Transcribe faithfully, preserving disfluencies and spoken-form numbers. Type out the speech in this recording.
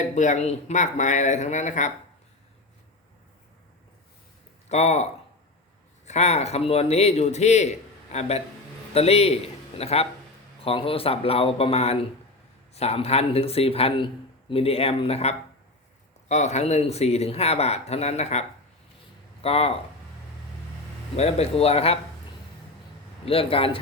เปลืองมากมายอะไรทั้งนั้นนะครับ ก็ ค่าคำนวณนี้อยู่ที่แบตเตอรี่นะครับ ของโทรศัพท์เราประมาณ สามพัน ถึง สี่พัน มิลลิแอมป์นะครับ ก็ครั้งหนึ่งสี่ถึงห้า บาทเท่านั้นนะครับ ก็ ไม่ต้องไปกลัวนะครับ เรื่องการ